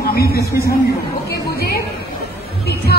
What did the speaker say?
আমি টেষ্ট কৰি চাম নেকি? অ'কে, বুজি পিঠা।